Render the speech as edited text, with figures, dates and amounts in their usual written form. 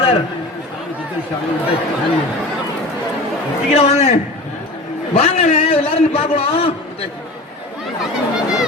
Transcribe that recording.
சீக்கிரம் வாங்க வாங்க, எல்லாரும் பார்க்கணும்.